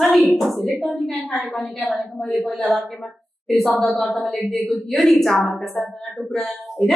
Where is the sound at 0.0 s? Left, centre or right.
Centre.